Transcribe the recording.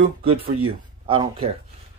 Good for you. I don't care.